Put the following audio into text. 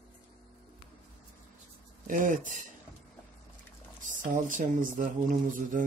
Evet. Salçamızda unumuzu.